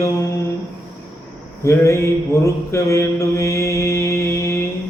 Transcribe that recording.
பிழை பொறுக்க வேண்டுமே.